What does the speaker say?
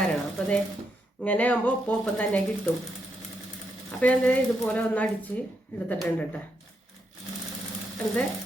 അപ്പോൾ അതെ ഇങ്ങനെ ആകുമ്പോൾ ഒപ്പം ഒപ്പം തന്നെ കിട്ടും. അപ്പോൾ ഞാൻ ഇതുപോലെ ഒന്ന് അടിച്ച് എടുത്തിട്ടുണ്ട് കേട്ടോ. എന്ത്.